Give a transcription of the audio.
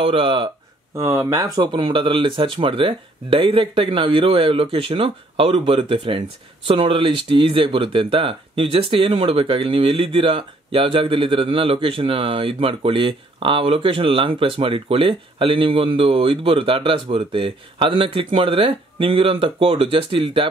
ಅವರ maps open ಮಾಡಿ ಅದರಲ್ಲಿ ಸರ್ಚ್ ಮಾಡಿದ್ರೆ ಡೈರೆಕ್ಟ್ ಆಗಿ ನಾವು ಇರೋ ಲೊಕೇಶನ್ ಅವ್ರಿಗೆ ಬರುತ್ತೆ ಫ್ರೆಂಡ್ಸ್. ಸೊ ನೋಡ್ರಲ್ಲಿ ಇಷ್ಟು ಈಸಿಯಾಗಿ ಬರುತ್ತೆ ಅಂತ. ನೀವು ಜಸ್ಟ್ ಏನು ಮಾಡಬೇಕಾಗಿಲ್ಲ, ನೀವು ಎಲ್ಲಿದ್ದೀರಾ, ಯಾವ ಜಾಗದಲ್ಲಿ ಇದ್ದೀರಾ ಅದನ್ನ ಲೊಕೇಶನ್ ಇದು ಮಾಡ್ಕೊಳ್ಳಿ. ಆ location long press ಮಾಡಿ ಇಟ್ಕೊಳ್ಳಿ. ಅಲ್ಲಿ ನಿಮ್ಗೊಂದು ಇದು ಬರುತ್ತೆ, ಅಡ್ರೆಸ್ ಬರುತ್ತೆ. ಅದನ್ನ ಕ್ಲಿಕ್ ಮಾಡಿದ್ರೆ ನಿಮ್ಗಿರೋಂಥ ಕೋಡ್ ಜಸ್ಟ್ ಇಲ್ಲಿ ಟ್ಯಾಪ್.